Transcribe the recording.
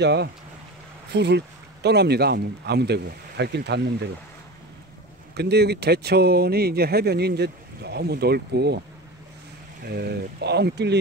자, 훌훌 떠납니다. 아무 데고 발길 닿는 대로. 근데 여기 대천이 이제 해변이 이제 너무 넓고 뻥 뚫린.